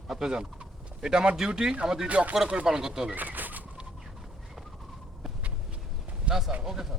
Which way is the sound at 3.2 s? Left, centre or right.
Right.